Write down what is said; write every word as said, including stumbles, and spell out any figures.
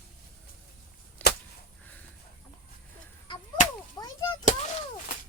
আব্বু, বইটা ধরো।